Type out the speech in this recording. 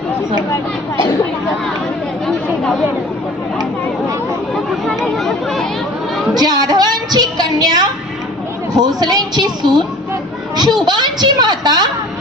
जाधवांची कन्या, भोसलेंची सून, शिवबांची माता.